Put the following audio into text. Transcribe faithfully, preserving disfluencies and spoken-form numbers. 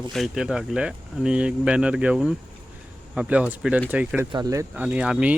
बघा, इथे लागले आणि एक बॅनर घेऊन आपल्या हॉस्पिटलच्या इकडे चाललेत आणि आम्ही.